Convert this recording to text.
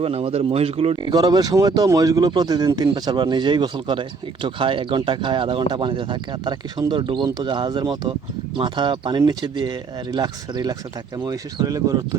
আমাদের মহিষগুলো গরমের সময় তো মহিষগুলো প্রতিদিন 3-4 বার নিজেই গোসল করে, একটু খায়, 1 ঘন্টা খায়, আধা ঘন্টা পানিতে থাকে। আর তারা কি সুন্দর ডুবন্ত জাহাজের মতো মাথা পানির নিচে দিয়ে রিল্যাক্সে থাকে। মহিষের শরীরে গরুর।